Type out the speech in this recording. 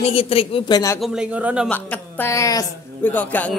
Niki trik kuwi ben aku mling ngono mak ketes. Kuwi kok gak.